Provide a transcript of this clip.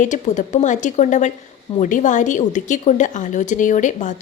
പുതപ്പ് മാറ്റിക്കൊണ്ടവൾ മുടി വാരി ഒതുക്കിക്കൊണ്ട് ആലോചനയോടെ.